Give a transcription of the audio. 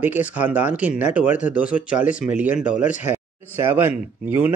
इस खानदान की net worth 240 million dollars है। 7। यूनस।